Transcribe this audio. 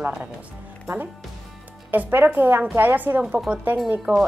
Al revés, ¿vale? Espero que, aunque haya sido un poco técnico